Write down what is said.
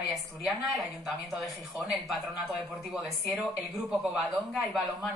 Y Asturiana, el Ayuntamiento de Gijón, el Patronato Deportivo de Siero, el Grupo Covadonga, el Balonmano.